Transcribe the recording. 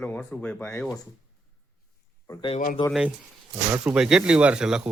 હું હસુભાઈ પાસે આવ્યો છું, પણ કંઈ વાંધો નહીં. હસુભાઈ, કેટલી વાર છે લખવા?